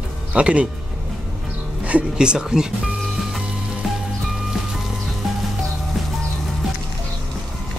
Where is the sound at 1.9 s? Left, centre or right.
Centre.